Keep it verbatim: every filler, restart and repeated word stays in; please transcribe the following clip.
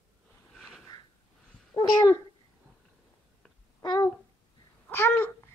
Tam. Tam.